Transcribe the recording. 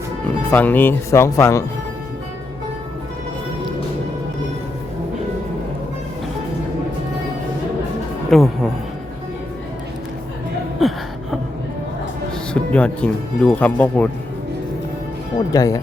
ฝั่งนี้สองฝั่ง โอ้โห สุดยอดจริง ดูครับ Blox Fruits โคตรใหญ่อะ